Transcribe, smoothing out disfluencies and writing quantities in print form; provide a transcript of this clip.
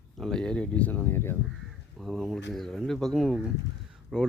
நல்ல ஏரியா, டீசெண்டான ஏரியா தான். உங்களுக்கு ரெண்டு பக்கமும் ரோடு.